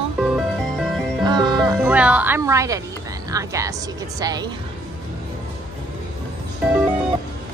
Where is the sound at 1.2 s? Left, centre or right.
Centre.